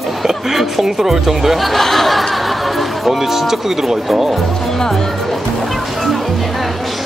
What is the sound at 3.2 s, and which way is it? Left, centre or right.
Speech, centre.